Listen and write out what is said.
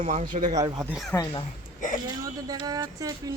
মাংস দিয়ে খায়, ভাতে খায় না। এর মধ্যে দেখা যাচ্ছে।